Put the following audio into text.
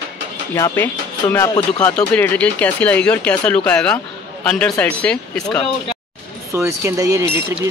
यहाँ पे। तो मैं आपको दिखाता हूँ कि रेडिएटर ग्रिल कैसी लगेगी और कैसा लुक आएगा अंडर साइड से इसका। सो इसके अंदर ये रेडिएटर ग्रिल।